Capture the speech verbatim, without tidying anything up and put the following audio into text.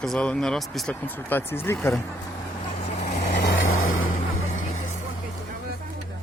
Казали не раз після консультації з лікарем.